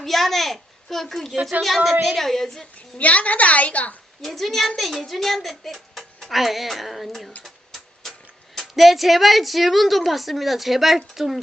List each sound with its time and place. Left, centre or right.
0.0 s a child's voice: centre
3.0 s a woman's voice: left
4.2 s a woman's voice: centre
7.4 s a sound: centre
8.5 s a woman's voice: centre